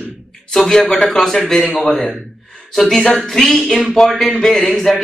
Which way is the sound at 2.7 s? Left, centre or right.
Centre.